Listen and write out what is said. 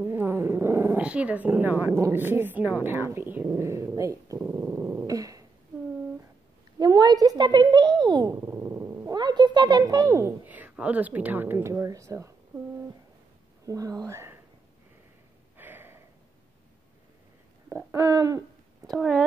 She does not. She's not happy. Like, then why'd you step in paint? Why'd you step in paint? I'll just be talking to her, so. Well. But, Tora.